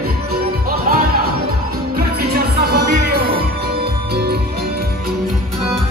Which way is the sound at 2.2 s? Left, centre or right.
Right.